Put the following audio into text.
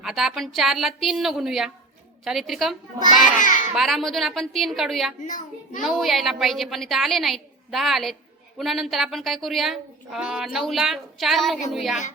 आता आपण 4ला 3 न गुणूया. 4 त्रिकम 12. 12 मधून आपण 3 काढूया. 9 यायला पाहिजे, पण इथं आले नाहीत, 10 आलेत. पुन्हा नंतर आपण काय करूया? 9ला 4 न गुणूया.